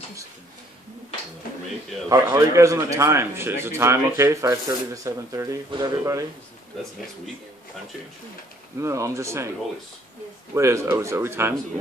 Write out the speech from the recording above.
For me, yeah. How are you guys on the time? Is the time okay? 5:30 to 7:30 with everybody? That's next week? Time change? No, I'm just saying. Holy. Wait, are we timed?